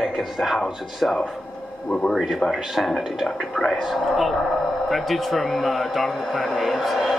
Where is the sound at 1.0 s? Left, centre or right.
Centre.